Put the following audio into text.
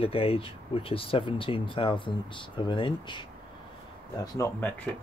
Gauge, which is 17 thousandths of an inch. That's not metric,